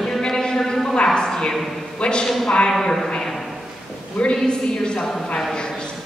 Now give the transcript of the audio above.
You're going to hear people ask you, what's your 5-year plan? Where do you see yourself in 5 years?